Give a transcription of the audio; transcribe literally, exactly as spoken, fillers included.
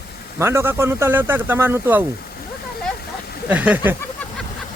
માંડો કાકો નહોતા લેતા કે તમારે નહોતું આવું?